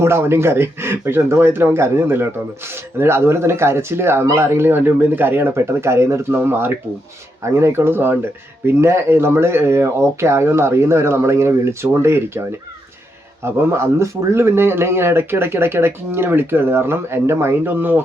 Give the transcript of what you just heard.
കൂടെ അവനും കരയും. പക്ഷെ എന്തോ ഭയത്തിൽ അവൻ കരഞ്ഞൊന്നുമില്ല കേട്ടോ എന്ന്. എന്നിട്ട് അതുപോലെ തന്നെ കരച്ചിൽ, നമ്മളാരെങ്കിലും അവന്റെ മുമ്പിൽ നിന്ന് കരയാണ്, പെട്ടെന്ന് കരയുന്നിടത്ത് നമ്മൾ മാറിപ്പോവും. അങ്ങനെയൊക്കെയുള്ള സ്വഭാവമുണ്ട്. പിന്നെ നമ്മൾ ഓക്കെ ആയോ എന്ന് അറിയുന്നവരെ നമ്മളിങ്ങനെ വിളിച്ചുകൊണ്ടേ ഇരിക്കും അവന്. അപ്പം അന്ന് ഫുള്ള് പിന്നെ എന്നെ ഇങ്ങനെ ഇടയ്ക്ക് ഇടയ്ക്ക് ഇടയ്ക്ക് ഇടയ്ക്ക് ഇങ്ങനെ വിളിക്കുമായിരുന്നു. കാരണം എന്റെ മൈൻഡൊന്നും.